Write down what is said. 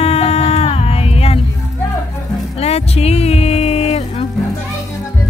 Ayan. Let's chill.